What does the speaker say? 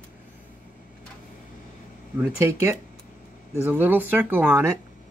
I'm going to take it. There's a little circle on it.